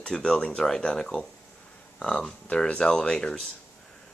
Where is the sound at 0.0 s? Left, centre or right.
Centre.